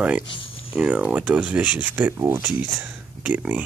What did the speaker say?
You know, with those vicious pit bull teeth get me.